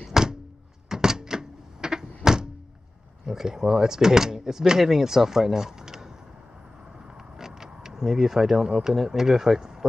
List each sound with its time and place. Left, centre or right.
0.1 s thunk: centre
0.8 s door: centre
3.3 s speech: centre
7.2 s vehicle: centre
8.7 s speech: centre